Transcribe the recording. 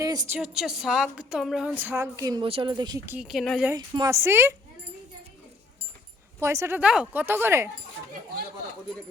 এসছে হচ্ছে শাক, তো আমরা এখন শাক কিনবো। চলো দেখি কি কেনা যায়। মাসি, পয়সাটা দাও, কত করে?